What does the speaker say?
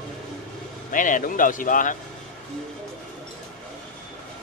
Máy này đúng đồ xì bo hết.